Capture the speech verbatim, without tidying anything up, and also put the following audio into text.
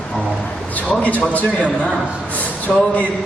어, 저기 저쯤이었나? 저기.